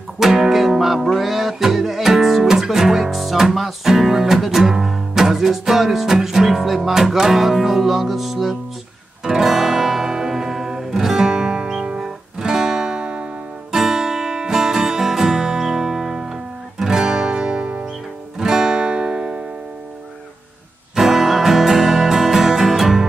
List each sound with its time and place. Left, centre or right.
0.2 s music: centre
16.7 s guitar: centre
18.4 s music: centre
20.9 s music: centre